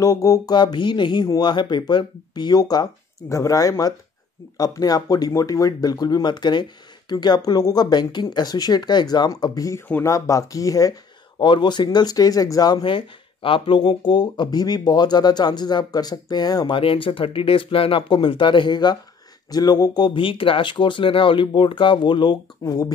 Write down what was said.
लोगों का भी नहीं हुआ है पेपर पीओ का, घबराएं मत, अपने आप को डिमोटिवेट बिल्कुल भी मत करें, क्योंकि आप लोगों का बैंकिंग एसोसिएट का एग्ज़ाम अभी होना बाकी है और वो single stage exam है। आप लोगों को अभी भी बहुत ज़्यादा चांसेस आप कर सकते हैं। हमारे एंड से 30 डेज प्लान आपको मिलता रहेगा। जिन लोगों को भी क्रैश कोर्स लेना है ओलिव बोर्ड का, वो लोग वो भी।